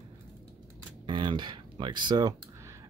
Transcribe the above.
And like so.